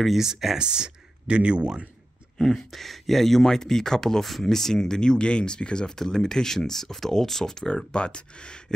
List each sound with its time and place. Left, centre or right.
0.2 s speech: centre
0.6 s speech: right
2.3 s speech: centre
7.6 s speech: left